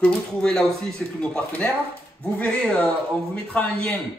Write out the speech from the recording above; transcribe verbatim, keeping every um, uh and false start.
Que vous trouvez là aussi chez tous nos partenaires. Vous verrez, euh, on vous mettra un lien.